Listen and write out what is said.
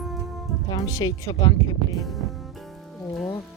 Tam şey çoban köpeği değil mi? Oo.